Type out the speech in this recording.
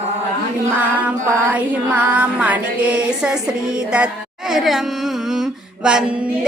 పాహి మాం పాహి మాం మణికేశ శ్రీదత్తరం వందే.